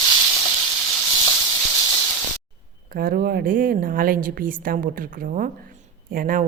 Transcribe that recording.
கருவாடு 4-5 பீஸ் தான் போட்டிருக்குறோம். ஏன்னா